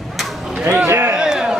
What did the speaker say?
Yeah.